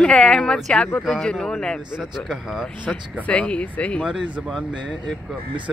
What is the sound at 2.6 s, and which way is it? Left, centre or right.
Speech, centre.